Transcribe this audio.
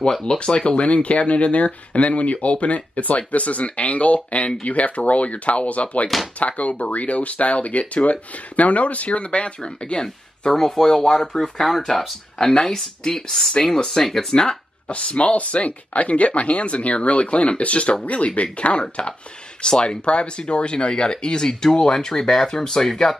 What looks like a linen cabinet in there, and then when you open it, it's like this is an angle and you have to roll your towels up like taco burrito style to get to it. Now notice here in the bathroom, again, thermofoil waterproof countertops, a nice deep stainless sink. It's not a small sink. I can get my hands in here and really clean them. It's just a really big countertop. Sliding privacy doors, you know, you got an easy dual entry bathroom, so you've got